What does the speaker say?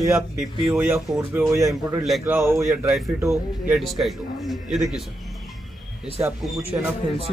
या पीपी हो या 4 हो या इम्पोर्टेड लेकरा हो या ड्राई फिट हो या डिस्काइट हो। ये देखिए सर, जैसे आपको कुछ है ना फैंसी।